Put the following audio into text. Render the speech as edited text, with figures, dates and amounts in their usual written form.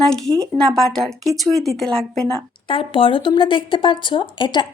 না ঘি না বাটার কিছুই দিতে লাগবে না। তারপরও তোমরা দেখতে পাচ্ছ এটা।